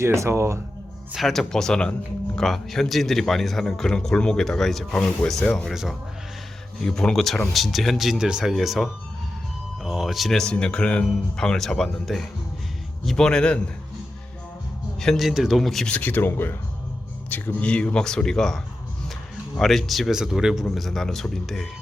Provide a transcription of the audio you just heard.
에서 살짝 벗어난, 그러니까 현지인들이 많이 사는 그런 골목에다가 이제 방을 구했어요. 그래서 이게 보는 것처럼 진짜 현지인들 사이에서 지낼 수 있는 그런 방을 잡았는데 이번에는 현지인들 너무 깊숙이 들어온 거예요. 지금 이 음악 소리가 아랫집에서 노래 부르면서 나는 소리인데.